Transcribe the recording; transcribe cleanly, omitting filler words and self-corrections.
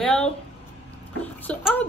Well. So how